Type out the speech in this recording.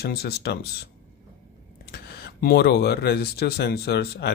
Systems. Moreover, resistive sensors are